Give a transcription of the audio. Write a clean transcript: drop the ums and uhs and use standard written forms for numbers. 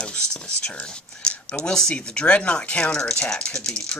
This turn. But we'll see. The Dreadnought counterattack could be